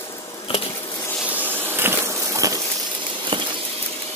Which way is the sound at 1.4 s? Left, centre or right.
Right.